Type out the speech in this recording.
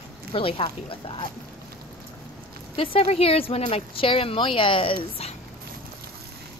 Really happy with that. This over here is one of my cherimoyas.